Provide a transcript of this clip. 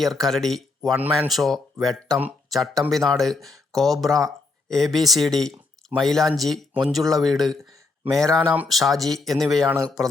Karadi, one man show, Vettam, Chattambinadu, cobra, ABCD, Mylanchi, Monchulla Veedu, Mera Naam Shaji എന്നിവയാണ്.